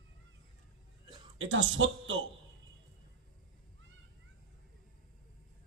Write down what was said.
এটা সত্য।